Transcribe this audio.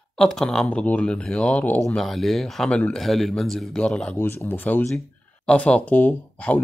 أتقن عمرو دور الانهيار وأغمى عليه. حملوا الأهالي المنزل الجارة العجوز أم فوزي، أفاقوه وحاولوا.